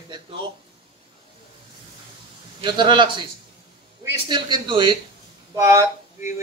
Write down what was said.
To neutral axis. We still can do it, but we